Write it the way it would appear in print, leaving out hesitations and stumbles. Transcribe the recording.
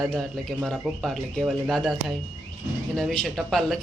દાદા એટલે કે મારા પપ્પા, એટલે કેવલ દાદા થાય, એના વિશે ટપાલ લખી.